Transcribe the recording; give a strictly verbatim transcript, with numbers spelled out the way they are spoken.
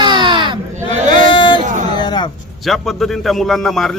ज्या पद्धतीने त्या मुलांना मारले.